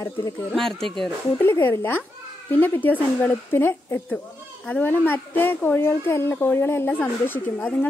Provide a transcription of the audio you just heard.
മരത്തിൽ കയറും, കൂട്ടിൽ കയറില്ല. പിന്നെ പിറ്റേ ദിവസം വെളുപ്പിന് എത്തും. അതുപോലെ മറ്റേ കോഴികളെല്ലാം സംരക്ഷിക്കും. അതുങ്ങൾ.